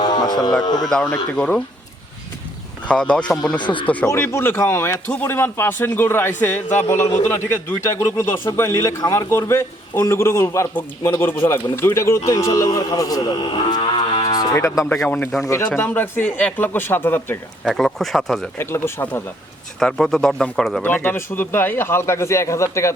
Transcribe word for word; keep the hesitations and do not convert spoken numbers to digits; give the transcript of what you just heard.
মাশাআল্লাহ, খুবই দারুণ একটি গরু, খাওয়া দাওয়া সম্পূর্ণ সুস্থ সবল। পরিপূর্ণ খাওয়া মামা, এত পরিমাণ পার্সেন্ট গরু আইছে যা বলার মতো না, ঠিক আছে। দুইটা গরু কোনো দর্শক ভাই নিলে খামার করবে, অন্য গরু আর মানে গরু পোষা লাগবে না। দুইটা গরু তো ইনশাল্লাহ ওনার খামার করে যাবে। এটার দামটা কেমন নির্ধারণ করছেন? এটার দাম রাখছি এক লক্ষ সাত হাজার টাকা। এক লক্ষ সাত হাজার। এক লক্ষ সাত হাজার। তারপর তো দরদাম করা যাবে নাকি? দরদামের সুযোগ নাই, হালকা গেছে এক হাজার টাকা।